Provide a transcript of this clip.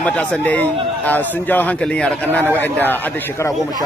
Matasan dai sun jawo hankalin yara ƙanana waɗanda adda shekara 10.